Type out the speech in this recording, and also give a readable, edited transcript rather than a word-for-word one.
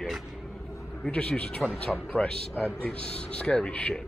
We just use a 20-ton press and it's scary shit.